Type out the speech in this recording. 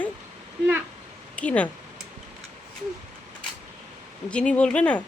না। কি না? জিনি বলবে না?